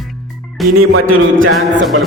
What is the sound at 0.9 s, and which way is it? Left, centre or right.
Speech, right.